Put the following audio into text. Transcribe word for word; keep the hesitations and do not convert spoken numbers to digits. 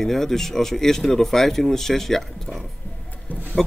Hè? Dus als we eerst gedeeld door vijftien doen, is zes, ja, twaalf.